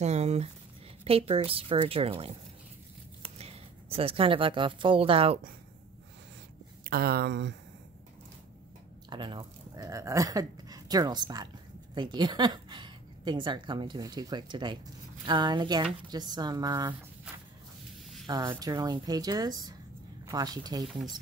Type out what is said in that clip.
Some papers for journaling. So it's kind of like a fold out, I don't know, journal spot. Thank you. Things aren't coming to me too quick today. And again, just some journaling pages, washi tape and